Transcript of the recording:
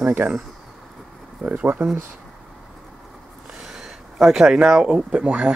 And again, those weapons. Okay, now, oh, a bit more hair.